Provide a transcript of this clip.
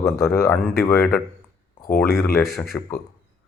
ബന്ധം, ഒരു undivided holy relationship.